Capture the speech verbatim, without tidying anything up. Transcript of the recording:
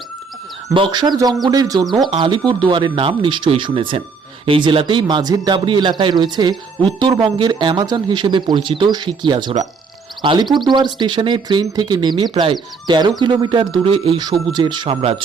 Boxer জঙ্গলের জন্য আলিপুরদুয়ারের নাম নিশ্চয়ই শুনেছেন। এই জেলাতেই মাঝের ডাবরি এলাকায় রয়েছে উত্তরবঙ্গের অ্যামাজন হিসেবে পরিচিত সিকিয়াঝোড়া। আলিপুরদুয়ার স্টেশনে ট্রেন থেকে নেমে প্রায় তেরো কিলোমিটার দূরে এই সবুজের সাম্রাজ্য।